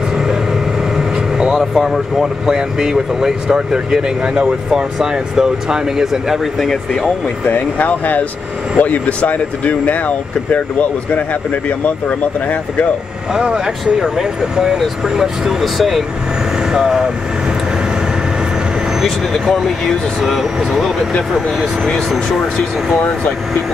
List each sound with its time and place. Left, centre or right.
0.9 s vehicle: centre
1.6 s speech: centre
7.4 s speech: left
13.3 s speech: centre
19.5 s speech: centre
21.3 s speech: centre